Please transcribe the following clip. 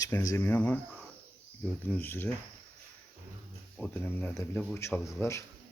Hiç benzemiyor ama gördüğünüz üzere o dönemlerde bile bu çalgılar.